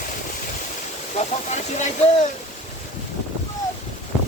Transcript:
Baka para si Rider.